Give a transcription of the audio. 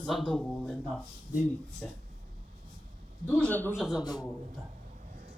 Задоволена. Дивіться. Дуже-дуже задоволена.